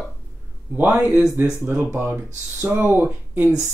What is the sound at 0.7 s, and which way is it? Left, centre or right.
Speech, right.